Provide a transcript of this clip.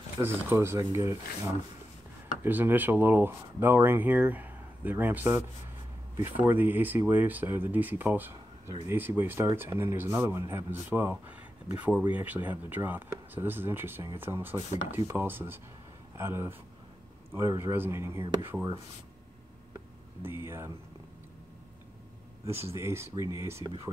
This is as close as I can get it. There's an initial little bell ring here that ramps up before the AC wave, so the DC pulse, sorry, the AC wave starts, and then there's another one that happens as well before we actually have the drop. So this is interesting. It's almost like we get two pulses out of whatever's resonating here before the this is the AC, reading the AC before.